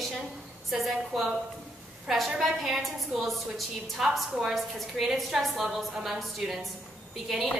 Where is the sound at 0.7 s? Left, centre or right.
Centre.